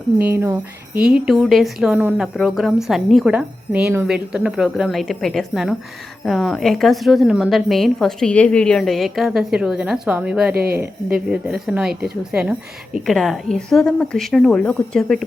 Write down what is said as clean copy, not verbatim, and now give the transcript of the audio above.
నేను ఈ 2 డేస్లోనూ ఉన్న ప్రోగ్రామ్స్ అన్నీ కూడా నేను వెళ్తున్న ప్రోగ్రాంలు అయితే పెట్టేస్తున్నాను. ఏకాదశి రోజున ముందర మెయిన్ ఫస్ట్ ఇదే వీడియో అండి. ఏకాదశి రోజున స్వామివారి దివ్య దర్శనం అయితే చూశాను. ఇక్కడ యశోదమ్మ కృష్ణుని ఒళ్ళో కూర్చోబెట్టుకు.